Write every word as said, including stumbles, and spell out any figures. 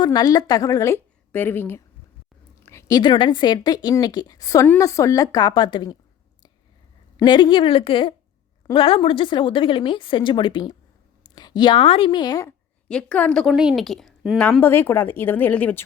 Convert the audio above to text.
ஒரு நல்ல தகவல்களை பெறுவீங்க. இதனுடன் சேர்த்து இன்னைக்கு சொன்ன சொல்ல காப்பாற்றுவீங்க. நெருங்கியவர்களுக்கு உங்களால் முடிஞ்ச சில உதவிகளையுமே செஞ்சு முடிப்பீங்க. யாரையுமே எக்காரணத்தை கொண்டு இன்னைக்கு நம்பவே கூடாது. இதை வந்து எழுதி வச்சு.